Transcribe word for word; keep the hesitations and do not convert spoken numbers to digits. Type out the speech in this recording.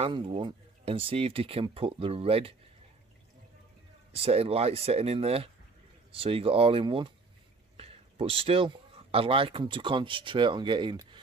And one, and see if they can put the red setting light setting in there, so you got all in one. But still, I'd like them to concentrate on getting.